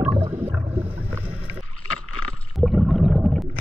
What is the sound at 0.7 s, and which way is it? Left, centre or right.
Boat, centre.